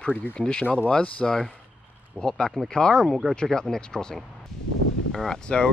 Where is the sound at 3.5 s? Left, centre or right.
Centre.